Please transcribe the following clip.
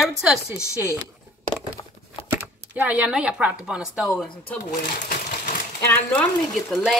Never touch this shit. Y'all know y'all propped up on the stove and some Tupperware. And I normally get the last.